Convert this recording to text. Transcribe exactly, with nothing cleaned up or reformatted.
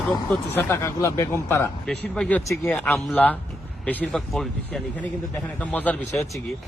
রক্ত চুষা টাকাগুলা বেগম পাড়া, বেশিরভাগই হচ্ছে গিয়ে আমলা, বেশিরভাগ পলিটিশিয়ান। এখানে কিন্তু দেখেন একটা মজার বিষয় হচ্ছে কি।